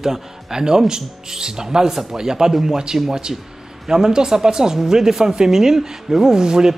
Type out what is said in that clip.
Un homme, c'est normal, il n'y a pas de moitié-moitié. Et en même temps, ça n'a pas de sens. Vous voulez des femmes féminines, mais vous, vous voulez